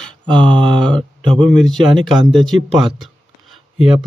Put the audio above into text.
ढबू मिरची आणि कांद्याची पात. हे.